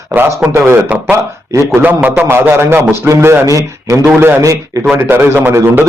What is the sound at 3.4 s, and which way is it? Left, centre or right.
Speech, right.